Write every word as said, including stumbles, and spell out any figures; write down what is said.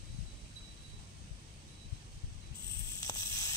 (no speech)